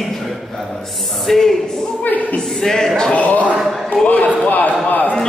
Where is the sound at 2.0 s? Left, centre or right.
Left.